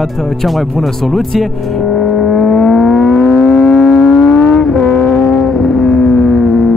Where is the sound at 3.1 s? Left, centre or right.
Centre.